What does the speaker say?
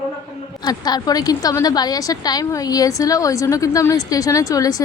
আর তারপরে কিন্তু আমাদের বাড়ি আসার টাইম হয়ে গিয়েছিলো, ওই জন্য কিন্তু আমরা স্টেশনে চলে এসেছি।